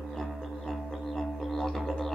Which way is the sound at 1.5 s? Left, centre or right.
Centre.